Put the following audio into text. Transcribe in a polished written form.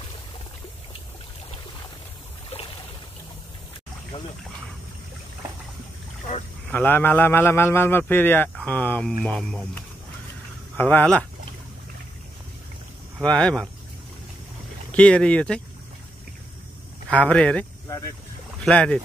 माला माला माला माल माल माल फेरि खतरा होला, खतरा है माल। के अरे यो चाहिँ? खाब्रे अरे, फ्ल्याटेड।